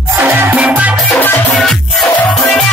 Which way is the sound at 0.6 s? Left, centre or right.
Right.